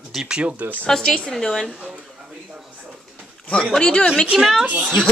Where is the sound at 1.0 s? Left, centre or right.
Left.